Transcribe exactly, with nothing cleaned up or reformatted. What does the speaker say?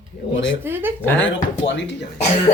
অনেক অনেক রকম কোয়ালিটি জানে।